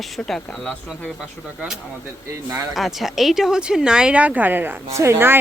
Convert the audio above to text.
500 টাকা। আর last one থাকবে 500 টাকার আমাদের এই নায়রা। আচ্ছা, এইটা হচ্ছে নায়রা গারারা, সরি।